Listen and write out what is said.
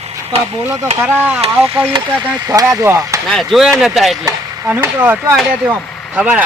તો બોલો તો ખરા, આવો કહીએ તો તમે થોડા જો. ના, જોયા નતા એટલે. અને હું કહો તો આઈડિયા તે આમ. અમારા.